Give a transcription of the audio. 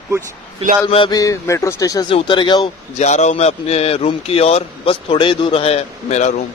कुछ फिलहाल मैं अभी मेट्रो स्टेशन से उतर गया हूँ, जा रहा हूँ मैं अपने रूम की ओर, बस थोड़े ही दूर है मेरा रूम।